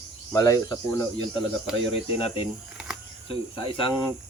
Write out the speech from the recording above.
Malayo sa puno, yun talaga priority natin. So sa isang